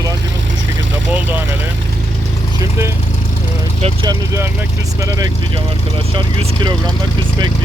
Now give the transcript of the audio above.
Sulancımız bu şekilde bol taneli. Şimdi kepçenin üzerine küspeler ekleyeceğim arkadaşlar. 100 kilogramda küspe ekleyeceğim.